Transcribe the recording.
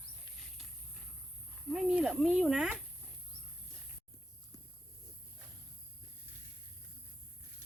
ไม่มีเหรอ มีอยู่นะ